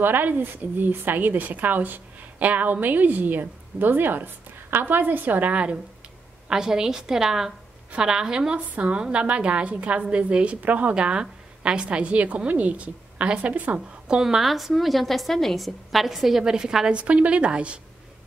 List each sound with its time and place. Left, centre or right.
0.0 s speech: right
6.5 s a woman's voice: centre
13.5 s speech: right
13.7 s a woman's voice: centre
16.4 s a woman's voice: centre
17.0 s a woman's voice: right